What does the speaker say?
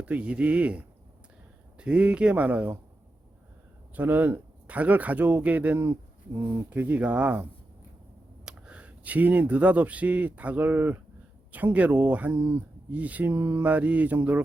또 일이 되게 많아요. 저는 닭을 가져오게 된 계기가 지인이 느닷없이 닭을 1000개로 한 20마리 정도를.